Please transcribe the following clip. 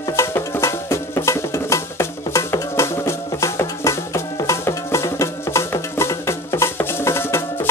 (no speech)